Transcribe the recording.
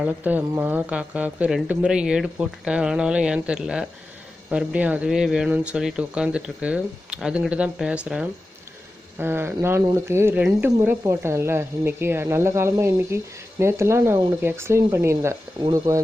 வளர்த்த அம்மா காக்காவுக்கு 2 முறை ஏடு போட்டுட்டேன். ஆனாலும் ஏன் தெரில, மறுபடியும் அதுவே வேணும்னு சொல்லிட்டு உட்காந்துட்ருக்கு. அதுங்கிட்ட தான் பேசுகிறேன். நான் உனக்கு 2 முறை போட்டேன்ல இன்றைக்கி, நல்ல காலமாக இன்றைக்கி. நேற்றுலாம் நான் உனக்கு எக்ஸ்பிளைன் பண்ணியிருந்தேன். உனக்கு.